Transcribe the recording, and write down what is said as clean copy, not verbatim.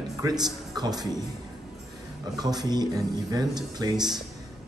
Gritz Coffee, a coffee and event place.